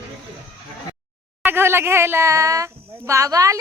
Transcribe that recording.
राघवला घ्यायला बाबा आले.